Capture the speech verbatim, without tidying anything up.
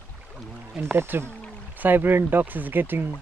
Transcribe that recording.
And that uh, Siberian ducks is getting.